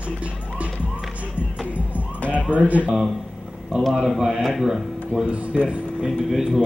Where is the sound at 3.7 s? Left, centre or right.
Right.